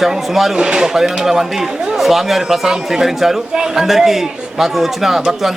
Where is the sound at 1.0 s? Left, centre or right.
Centre.